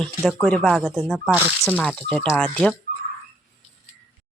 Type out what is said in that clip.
ഇതൊക്കെ ഒരു ഭാഗത്തുനിന്ന് പറിച്ച് മാറ്റട്ടെ കേട്ടോ ആദ്യം.